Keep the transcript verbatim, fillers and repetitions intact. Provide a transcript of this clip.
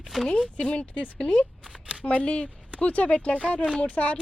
Cement తీసుకుని మళ్ళీ కూర్చోబెట్టినాక రెండు మూడు సార్లు.